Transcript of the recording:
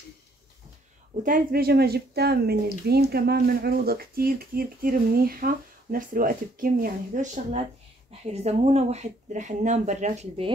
وثالث بيجامة جبتها من البيم كمان من عروضه، كتير كتير كتير منيحة ونفس الوقت بكم، يعني هدول الشغلات رح يلزمونا واحد رح ننام برات البيت.